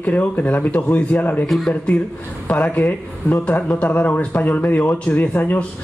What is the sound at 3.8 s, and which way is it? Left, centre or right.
A man's voice, left.